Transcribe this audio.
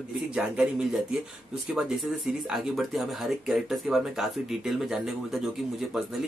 Basic जानकारी मिल जाती है। उसके बाद जैसे जैसे सीरीज आगे बढ़ती है हमें हर एक कैरेक्टर्स के बारे में काफी डिटेल में जानने को मिलता है, जो कि मुझे पर्सनली।